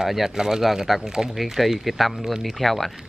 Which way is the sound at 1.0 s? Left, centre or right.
Right.